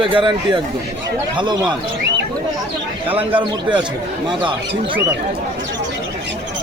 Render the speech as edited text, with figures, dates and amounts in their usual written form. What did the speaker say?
Guarantee একদম ভালো মাল, কালাঙ্গার মধ্যে আছে, মাদা 300 টাকা।